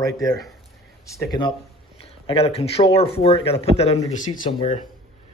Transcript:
Right there, sticking up. I got a controller for it. Got to put that under the seat somewhere.